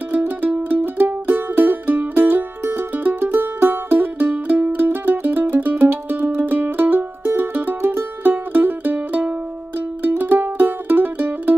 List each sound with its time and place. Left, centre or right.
0.4 s music: right
0.8 s music: right